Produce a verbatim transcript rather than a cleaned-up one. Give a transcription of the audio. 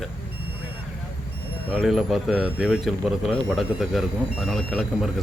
காலையில் பார்த்த தெய்வச்செயல்புரத்தில் வடக்கு தெற்காக இருக்கும். அதனால் கிழக்கு மேற்கு.